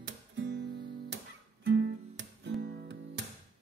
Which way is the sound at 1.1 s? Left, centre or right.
Right.